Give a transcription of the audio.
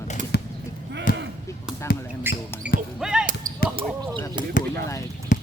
ผมตั้งอะไรให้มันดูมันขึ้น 0-0อะไร